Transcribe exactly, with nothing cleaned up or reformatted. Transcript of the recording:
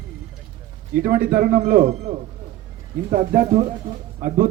ఇటువంటి తరుణంలో ఇంత అత్యద్భు అద్భుత.